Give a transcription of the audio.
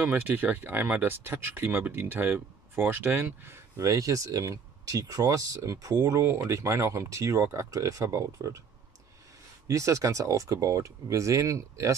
Möchte ich euch einmal das Touch-Klimabedienteil vorstellen, welches im T-Cross, im Polo und ich meine auch im T-Roc aktuell verbaut wird. Wie ist das Ganze aufgebaut? Wir sehen erst